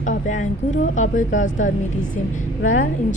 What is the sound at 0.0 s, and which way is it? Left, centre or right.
A woman's voice, left.